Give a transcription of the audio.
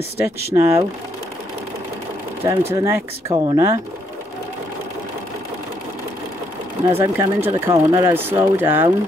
Stitch now down to the next corner, and as I'm coming to the corner I'll slow down.